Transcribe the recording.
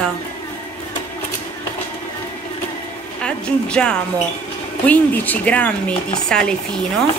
Aggiungiamo 15 grammi di sale fino.